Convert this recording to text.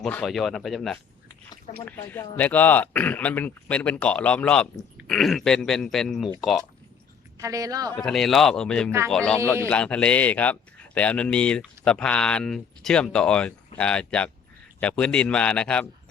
บลเกาะยอนะพระเจ้านะ ตำบลเกาะยอ แล้วก็ มันเป็นเกาะล้อมรอบ เป็นหมู่เกาะ ทะเลรอบ เป็นทะเลรอบเออไม่ใช่หมู่เกาะล้อมรอบอยู่กลางทะเลครับ แต่มันมีสะพานเชื่อมต่อ จากพื้นดินมานะครับ